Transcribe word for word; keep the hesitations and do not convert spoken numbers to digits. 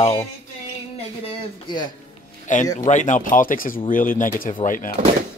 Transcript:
Anything negative, yeah. Yep. And right now, politics is really negative right now.